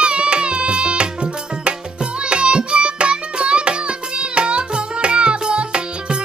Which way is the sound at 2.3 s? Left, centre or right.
Right.